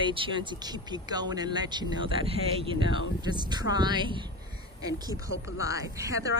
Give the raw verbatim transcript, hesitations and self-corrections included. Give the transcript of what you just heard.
You and to keep you going and let you know that, hey, you know, just try and keep hope alive. Heather.